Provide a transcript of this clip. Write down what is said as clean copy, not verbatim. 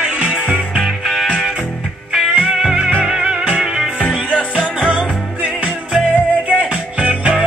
Feed us some hungry reggae.